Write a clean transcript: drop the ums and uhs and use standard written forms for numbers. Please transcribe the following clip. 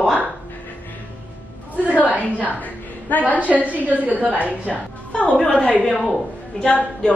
啊，这是刻板印象，那完全性就是个刻板印象。法国没有台语辩护，比较流。